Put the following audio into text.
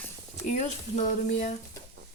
I już w normie.